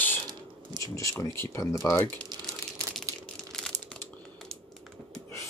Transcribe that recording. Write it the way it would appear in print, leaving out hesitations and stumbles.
Which I'm just going to keep in the bag.